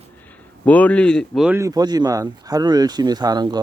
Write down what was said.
멀리 멀리 보지만 하루를 열심히 사는 거.